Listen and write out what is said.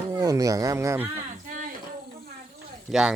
เนื้องามงาม ย่าง